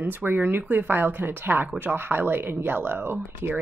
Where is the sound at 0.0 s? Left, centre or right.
Right.